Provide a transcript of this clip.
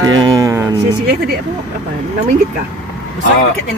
Yan. Sirih tadi apa? Apa? RM6 kah? Besar paket ni.